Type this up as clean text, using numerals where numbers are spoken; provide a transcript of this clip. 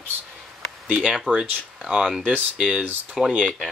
The amperage on this is 28